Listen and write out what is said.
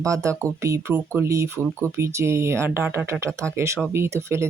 বাঁধাকপি, ব্রোকলি, ফুলকপি যে আর ডাটা টাটা থাকে সবই তো ফেলে।